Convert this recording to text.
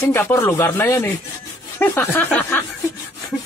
Singapore, lugar na yan eh.